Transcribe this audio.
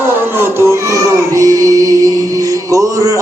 নতুন রবি।